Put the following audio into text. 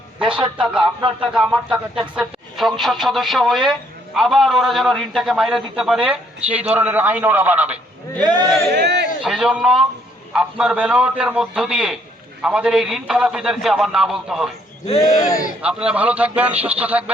দেশের টাকা, আপনার টাকা, আমার টাকা, ট্যাক্সের সংসদ সদস্য হয়ে আবার ওরা যেন ঋণটাকে মাইরা দিতে পারে, সেই ধরনের আইন ওরা বানাবে। সেজন্য আপনার ব্যালটের মধ্য দিয়ে আমাদের এই ঋণ খেলাপিদেরকে আবার না বলতে হবে। আপনারা ভালো থাকবেন, সুস্থ থাকবেন।